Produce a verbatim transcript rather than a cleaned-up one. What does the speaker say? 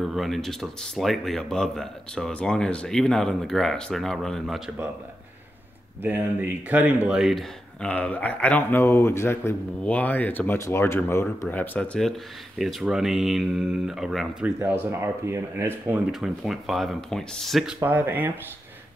Running just a slightly above that. So as long as, even out in the grass, they're not running much above that. Then the cutting blade, uh, I, I don't know exactly why it's a much larger motor. Perhaps that's it. It's running around three thousand R P M and it's pulling between point five and point six five amps.